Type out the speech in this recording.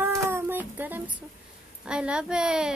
Oh my God, I love it.